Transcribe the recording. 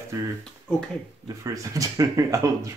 After the 1st of January, I will.